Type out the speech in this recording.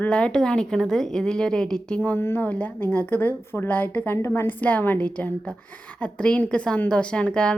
ഫുള്ളായിട്ട് കാണിക്കണത് ഇതിലൊരു എഡിറ്റിംഗ് ഒന്നുമില്ല. നിങ്ങൾക്കിത് ഫുള്ളായിട്ട് കണ്ട് മനസ്സിലാവാൻ വേണ്ടിയിട്ടാണ് കേട്ടോ. അത്രയും എനിക്ക് സന്തോഷമാണ്. കാരണം.